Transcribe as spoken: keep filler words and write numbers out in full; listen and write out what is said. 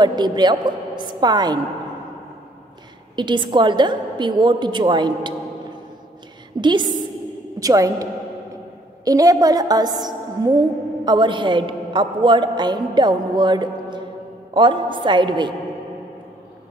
Vertebrae of spine. It is called the pivot joint. This joint enable us move our head upward and downward or sideways.